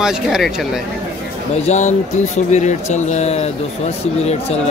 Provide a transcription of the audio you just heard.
आज क्या रेट चल रहा है? भाईजान 300 भी रेट चल रहा है, 280 भी रेट चल रहा है।